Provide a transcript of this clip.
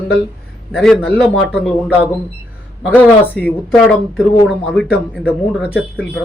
நிறைய நல்ல மாற்றங்கள் உண்டாகும். மகர ராசி உத்திராடம், திருவோணம், அவிட்டம் இந்த 3 நட்சத்திரத்தில்.